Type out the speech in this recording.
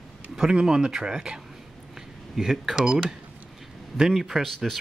Putting them on the track, you hit code, then you press this